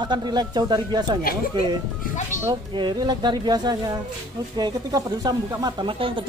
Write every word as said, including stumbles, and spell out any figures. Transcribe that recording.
Akan rileks jauh dari biasanya. Oke. Oke, rileks dari biasanya. Oke, ketika berusaha membuka mata, maka yang terjadi